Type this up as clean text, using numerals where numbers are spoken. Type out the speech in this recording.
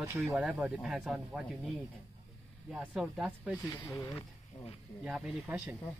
Three, whatever, depends on what you need. Yeah, so that's basically it. Okay. You have any question?